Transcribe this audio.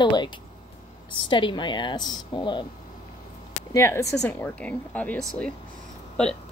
Like, steady my ass. Hold up. Yeah, this isn't working, obviously. But